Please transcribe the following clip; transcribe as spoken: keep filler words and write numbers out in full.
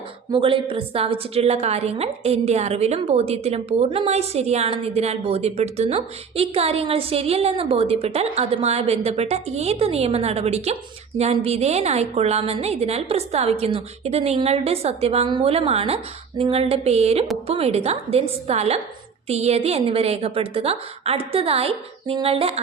മുകളിൽ പ്രസ്താവിച്ചിട്ടുള്ള കാര്യങ്ങൾ എൻ്റെ അറിവിലും ബോധ്യത്തിലും പൂർണ്ണമായി ശരിയാണെന്ന് ഇതിനാൽ ബോധ്യപ്പെടുത്തുന്നു. ഇക്കാര്യങ്ങൾ ശരിയല്ലെന്ന് ബോധ്യപ്പെട്ടാൽ അതുമായി ബന്ധപ്പെട്ട ഏത് നിയമ നടപടിക്കും ഞാൻ വിധേയനായിക്കൊള്ളാമെന്ന് ഇതിനാൽ പ്രസ്താവിക്കുന്നു. ഇത് നിങ്ങളുടെ സത്യവാങ്മൂലമാണ്. നിങ്ങളുടെ പേരും ഒപ്പും ഇടുക. Then സ്ഥലം, തീയതി എന്നിവ രേഖപ്പെടുത്തുക. അടുത്തതായി നിങ്ങളുടെ